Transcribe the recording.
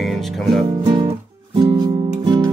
Coming up.